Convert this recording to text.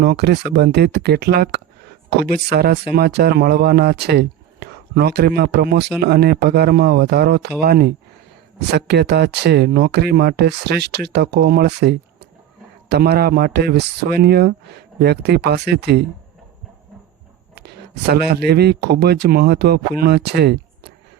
નોકરી સંબંધિત કેટલાક ખૂબ જ સારા સમાચાર મળવાના છે. નોકરીમાં પ્રમોશન અને પગારમાં વધારો થવાની શક્યતા છે. નોકરી માટે શ્રેષ્ઠ તકો મળશે. તમારા માટે વિશ્વસનીય વ્યક્તિ પાસેથી સલાહ લેવી ખૂબ જ મહત્વપૂર્ણ છે.